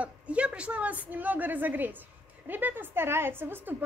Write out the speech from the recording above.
Я пришла вас немного разогреть. Ребята стараются, выступают.